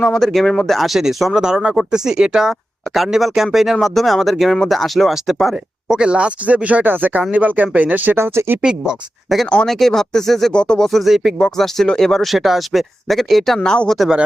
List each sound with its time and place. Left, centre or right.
0.0 s speech: centre
2.9 s speech: centre
5.9 s speech: right
6.8 s speech: right
8.1 s speech: right
9.3 s speech: centre
9.6 s speech: centre
10.5 s speech: left
10.8 s speech: centre
11.3 s speech: centre
13.6 s speech: left